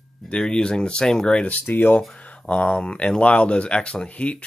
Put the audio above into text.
They're using the same grade of steel, and Lisle does excellent heat